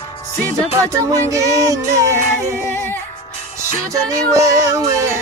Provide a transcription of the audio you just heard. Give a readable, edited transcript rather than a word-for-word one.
Sijapata mwingine, shujaa ni wewe.